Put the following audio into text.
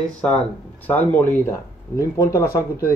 Sal, sal molida. No importa la sal que ustedes